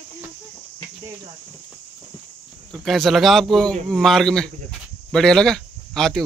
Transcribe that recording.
तो कैसा लगा आपको मार्ग में? बढ़िया लगा आते?